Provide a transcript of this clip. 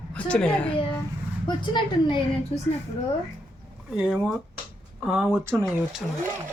వచ్చినాయా? వచ్చినట్టున్నాయి నేను చూసినప్పుడు. ఏమో, వచ్చున్నాయి వచ్చున్నాయి.